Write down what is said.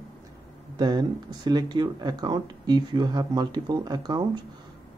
Then select your account if you have multiple accounts.